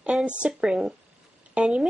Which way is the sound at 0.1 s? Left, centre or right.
Centre.